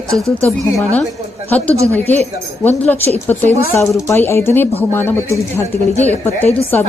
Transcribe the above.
ಚತುರ್ಥ ಬಹುಮಾನ 10 ಜನರಿಗೆ 1,25,000 ರೂಪಾಯಿ, ಐದನೇ ಬಹುಮಾನ ಮತ್ತು ವಿದ್ಯಾರ್ಥಿಗಳಿಗೆ 75,000.